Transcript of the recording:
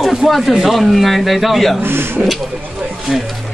Quante donne, dai donne. Via.